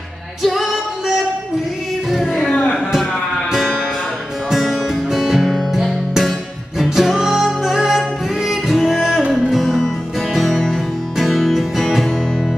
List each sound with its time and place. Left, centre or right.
0.4 s singing: centre
3.5 s music: centre
5.8 s music: centre